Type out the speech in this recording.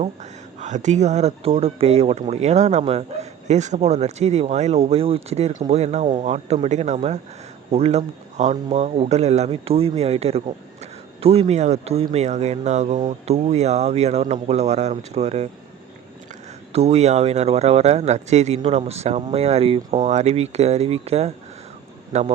அதிகாரத்தோடு பேயை ஓட்ட முடியும். ஏன்னா நம்ம ஏசப்பாவோட நற்செய்தி வாயில் உபயோகிச்சுட்டே இருக்கும்போது என்ன ஆகும்? ஆட்டோமேட்டிக்காக நம்ம உள்ளம், ஆன்மா, உடல் எல்லாமே தூய்மையாகிட்டே இருக்கும். தூய்மையாக தூய்மையாக என்ன ஆகும்? தூய ஆவியானவர் நமக்குள்ளே வர ஆரம்பிச்சிருவார். தூய ஆவியானவர் வர வர நற்செய்தி இன்னும் நம்ம செம்மையாக அறிவிப்போம். அறிவிக்க அறிவிக்க நம்ம.